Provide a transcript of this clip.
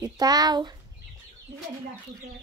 E tal.